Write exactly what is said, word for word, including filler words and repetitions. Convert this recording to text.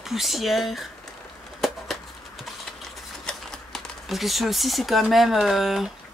Poussière. Parce que ceux aussi, c'est quand même... Euh,